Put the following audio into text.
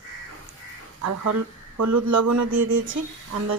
আর হলুদ লবণও দিয়ে দিয়েছি আন্দাজ।